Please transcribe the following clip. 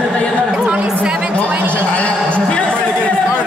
It's only 7:20.